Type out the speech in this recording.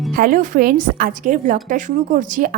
Hello friends, আজকের ব্লগটা শুরু করছি।